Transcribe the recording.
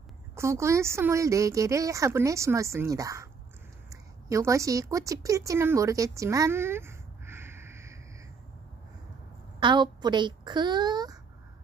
구근 24개를 화분에 심었습니다. 요것이 꽃이 필지는 모르겠지만 아웃브레이크.